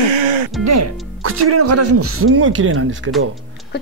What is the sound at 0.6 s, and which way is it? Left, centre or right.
Speech, right.